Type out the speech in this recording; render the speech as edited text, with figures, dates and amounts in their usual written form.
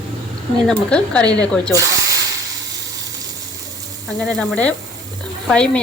ഇനി നമുക്ക് കറിയിലേക്ക് ഒഴിച്ചു കൊടുക്കാം. അങ്ങനെ നമ്മുടെ 5.